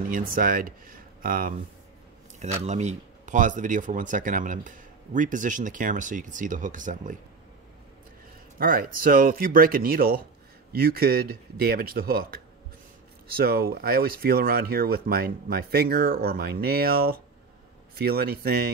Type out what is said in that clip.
The inside, and then let me pause the video for 1 second. I'm going to reposition the camera so you can see the hook assembly. All right, so if you break a needle, you could damage the hook. So I always feel around here with my finger or my nail, feel anything.